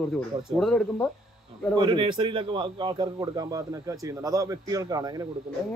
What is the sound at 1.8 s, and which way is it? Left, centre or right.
A man's voice, centre.